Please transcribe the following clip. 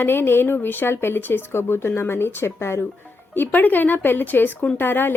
నేను విశాల్ పెళ్లి చేసుకోబోతున్నామని చెప్పారు. ఇప్పటికైనా పెళ్లి చేసుకుంటారా?